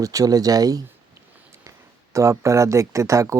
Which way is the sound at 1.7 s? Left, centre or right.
Right.